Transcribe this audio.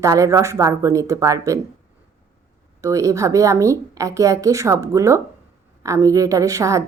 তালের রস বার করে নিতে পারবেন। তো এভাবে আমি একে একে সবগুলো আমি গ্রেটারের সাহায্যে।